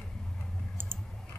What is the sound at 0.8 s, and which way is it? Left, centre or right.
Clicking, right.